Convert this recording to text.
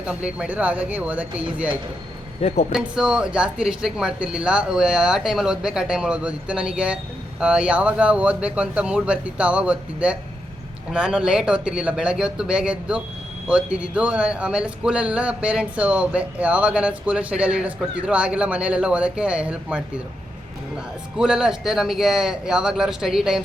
Complete ಮಾಡಿದರು. ಹಾಗಾಗಿ ಓದೋಕ್ಕೆ ಈಸಿ ಆಯಿತು. ಫ್ರೆಂಡ್ಸು ಜಾಸ್ತಿ ರಿಸ್ಟ್ರಿಕ್ಟ್ ಮಾಡ್ತಿರ್ಲಿಲ್ಲ. ಯಾವ ಟೈಮಲ್ಲಿ ಓದ್ಬೇಕು ಆ ಟೈಮಲ್ಲಿ ಓದ್ಬೋದಿತ್ತು. ನನಗೆ ಯಾವಾಗ ಓದಬೇಕು ಅಂತ ಮೂಡ್ ಬರ್ತಿತ್ತು ಆವಾಗ ಓದ್ತಿದ್ದೆ. ನಾನು ಲೇಟ್ ಓದ್ತಿರ್ಲಿಲ್ಲ. ಬೆಳಗ್ಗೆ ಹೊತ್ತು ಬೇಗ ಎದ್ದು ಓದ್ತಿದ್ದಿದ್ದು. ಆಮೇಲೆ ಸ್ಕೂಲೆಲ್ಲ ಪೇರೆಂಟ್ಸು ಯಾವಾಗ ನಾನು ಸ್ಕೂಲಲ್ಲಿ ಸ್ಟಡಿ ಹಾಲಿಡೇಸ್ ಕೊಡ್ತಿದ್ರು, ಆಗೆಲ್ಲ ಮನೆಯಲ್ಲೆಲ್ಲ ಓದೋಕ್ಕೆ ಹೆಲ್ಪ್ ಮಾಡ್ತಿದ್ರು. ಸ್ಕೂಲಲ್ಲೂ ಅಷ್ಟೇ, ನಮಗೆ ಯಾವಾಗಲಾದ್ರು ಸ್ಟಡಿ ಟೈಮ್.